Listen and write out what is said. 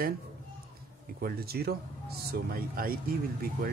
10 equal to 0. So my IE will be equal